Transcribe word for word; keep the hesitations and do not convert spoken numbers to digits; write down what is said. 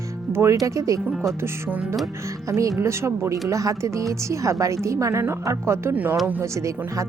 বড়িটাকে দেখুন কত সুন্দর। আমি এগুলো সব বড়িগুলো হাতে দিয়েছি, বাড়িতেই বানানো, আর কত নরম হয়েছে দেখুন হাত।